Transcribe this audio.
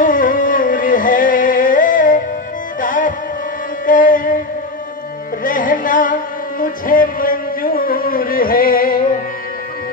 है, दास कर रहना मुझे मंजूर है।